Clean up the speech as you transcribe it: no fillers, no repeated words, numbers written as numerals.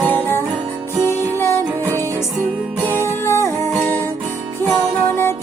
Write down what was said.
နာခီလန်တွေစုပြလန်ခယောင်တော်နဲ့။